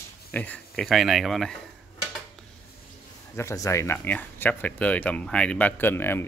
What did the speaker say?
Đây, cái khay này các bác này rất là dày nặng nhé, chắc phải rơi tầm 2 đến 3 cân em.